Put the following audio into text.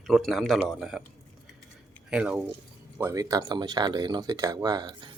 รดน้ำตลอดนะครับ ให้เราปล่อยไว้ตามธรรมชาติเลย นอกจากว่า